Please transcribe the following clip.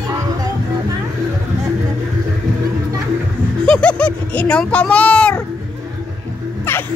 Inom pa more.